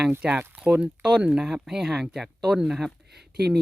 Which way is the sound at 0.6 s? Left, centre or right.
Right.